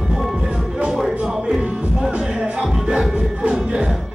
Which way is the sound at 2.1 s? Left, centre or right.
Centre.